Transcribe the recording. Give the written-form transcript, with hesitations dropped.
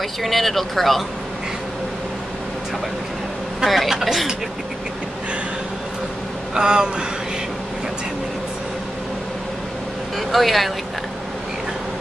Moisture in it, it'll curl. Tell by looking at it. All right. Just kidding. Shoot, we got 10 minutes. Oh yeah, I like that. Yeah.